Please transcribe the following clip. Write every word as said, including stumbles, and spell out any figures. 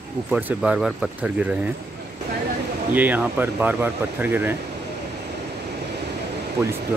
ऊपर से बार बार पत्थर गिर रहे हैं। ये यहाँ पर बार बार पत्थर गिर रहे हैं पुलिस द्वारा।